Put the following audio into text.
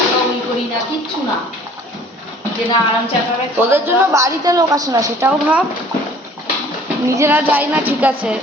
করি না, কিচ্ছু না, যে না আরাম চেঁচাবে। তোদের জন্য বাড়িতে লোক আসে না, সেটাও ভাব। নিজেরা যায় না ঠিক আছে।